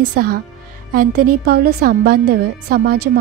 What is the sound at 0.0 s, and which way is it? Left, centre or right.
A woman's voice, right.